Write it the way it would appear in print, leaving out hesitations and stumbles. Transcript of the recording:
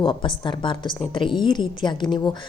ವಾಪಸ್ ತರಬಾರ್ದು ಸ್ನೇಹಿತರೆ. ಈ ರೀತಿಯಾಗಿ ನೀವು.